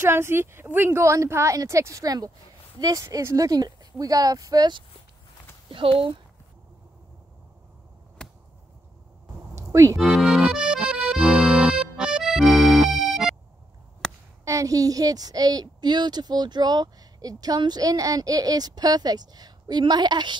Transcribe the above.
Trying to see if we can go under par in a Texas Scramble. This is looking. We got our first hole. Ui. And he hits a beautiful draw. It comes in and it is perfect. We might actually.